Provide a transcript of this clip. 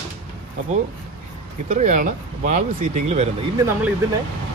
അപ്പോൾ ഇത്രയാണ് വാൾവ് സീറ്റിങ്ങിൽ വരുന്നത്. ഇനി നമ്മൾ ഇതിനെ